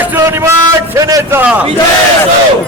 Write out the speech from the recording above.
निर्माण सेनेचा.